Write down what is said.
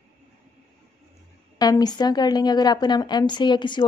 M इस तरह कर लेंगे। अगर आपका नाम एम से या किसी और।